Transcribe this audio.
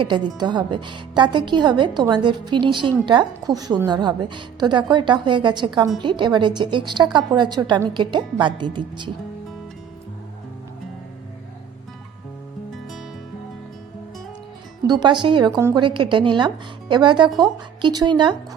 কেটে দিতে হবে। তাতে কি হবে, তোমাদের ফিনিশিংটা খুব সুন্দর হবে। তো দেখো এটা হয়ে গেছে কমপ্লিট। এবারে যে এক্সট্রা কাপড় আছে ওটা আমি কেটে বাদ দিয়ে দিচ্ছি। দুপাশেই এরকম করে কেটে নিলাম। এবার দেখো কিছুই না,